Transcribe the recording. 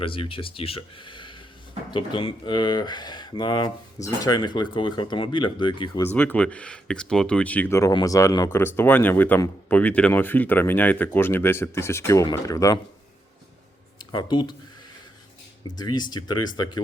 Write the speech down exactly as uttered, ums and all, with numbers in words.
Разів частіше. Тобто е, на звичайних легкових автомобілях, до яких ви звикли, експлуатуючи їх дорогами загального користування, ви там повітряного фільтра міняєте кожні десять тисяч кілометрів. Да? А тут двісті-триста.